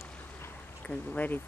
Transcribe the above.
Как говорится.